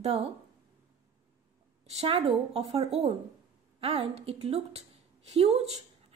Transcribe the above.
The shadow of her own, and it looked huge.